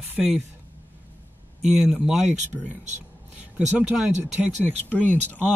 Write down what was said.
Faith in my experience. Because sometimes it takes an experienced